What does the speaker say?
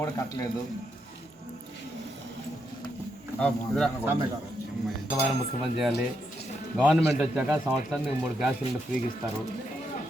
కూడా కట్టలేదు. ముఖ్యమంత్రి చేయాలి. గవర్నమెంట్ వచ్చాక సంవత్సరానికి 3 గ్యాస్ సిలిండర్ ఫ్రీగా ఇస్తారు.